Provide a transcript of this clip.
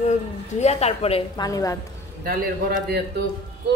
ধুইয়া তারপরে পানি ভাত। ডালের বড়া দিয়ে তো।